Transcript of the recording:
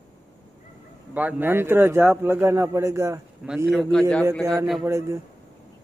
बाद में मंत्र जाप लगाना पड़ेगा, दिए मंत्रों का जाप लगा लेके आना पड़ेगा।